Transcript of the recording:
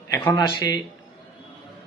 এখন আসি।